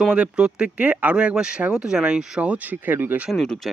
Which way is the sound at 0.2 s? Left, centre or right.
Centre.